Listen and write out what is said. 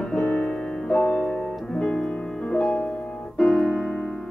(no speech)